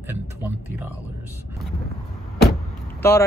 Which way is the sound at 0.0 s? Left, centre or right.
Centre.